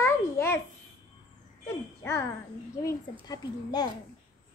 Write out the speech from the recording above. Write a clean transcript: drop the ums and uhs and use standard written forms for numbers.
Yes. Good job. Giving some puppy love.